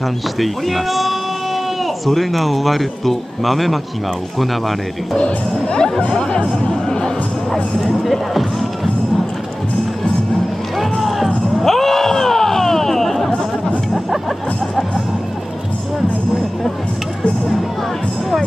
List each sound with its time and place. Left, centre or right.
0.4 s a man's voice: centre
5.1 s speech: centre
7.8 s a man's voice: centre
10.8 s music: centre